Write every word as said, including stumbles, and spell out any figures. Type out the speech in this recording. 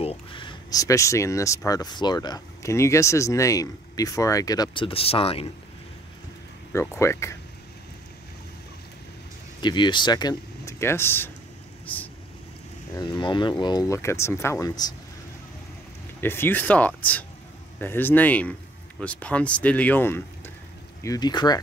Especially in this part of Florida. Can you guess his name before I get up to the sign? Real quick. Give you a second to guess. In a moment, we'll look at some fountains. If you thought that his name was Ponce de Leon, you'd be correct.